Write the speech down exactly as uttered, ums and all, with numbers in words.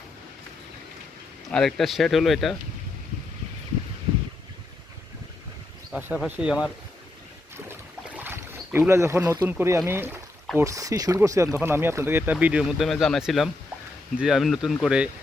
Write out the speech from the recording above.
আরেকটা শেড হলো এটা। পাশাপাশি আমার এগুলা যখন নতুন করে আমি করছি, শুরু করছিলাম, তখন আমি আপনাদেরকে একটা ভিডিওর মাধ্যমে জানাইছিলাম যে আমি নতুন করে।